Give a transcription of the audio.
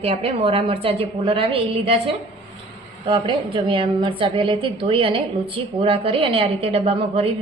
આપણે મોરા મરચાં જે ફૂલર આવે એ લીધા છે. તો આપણે જો મેં આ મરચાં પહેલેથી ધોઈ અને લૂછી પૂરા કરી અને આ રીતે ડબ્બામાં ભરી.